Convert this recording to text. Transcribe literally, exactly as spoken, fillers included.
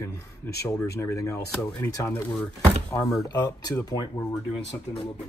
And, and shoulders and everything else. So anytime that we're armored up to the point where we're doing something a little bit